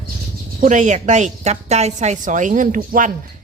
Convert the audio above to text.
ผู้ใดอยากได้จับจ่ายใส่สอยเงินทุกวัน